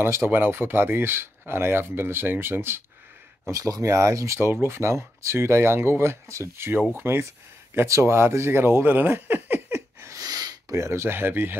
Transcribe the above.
Honest, I went out for Paddy's and I haven't been the same since. I'm just looking at my eyes, I'm still rough now. 2-day hangover, it's a joke, mate. Gets so hard as you get older, innit? But yeah, it was a heavy,